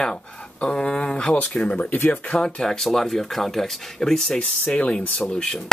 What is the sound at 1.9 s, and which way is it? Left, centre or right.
Speech, left.